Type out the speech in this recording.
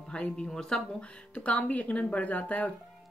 भाई भी हों और सब हों, तो काम भी यकीनन बढ़ जाता है। और